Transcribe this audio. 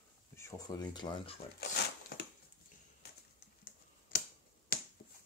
Ich hoffe, den Kleinen schmeckt's.